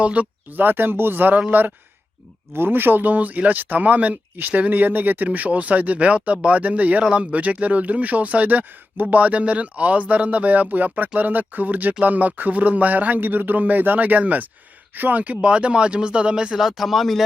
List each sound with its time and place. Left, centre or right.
0.0 s speech: right
0.5 s speech: right
2.5 s speech: right
7.0 s speech: right
15.2 s speech: right
16.6 s speech: centre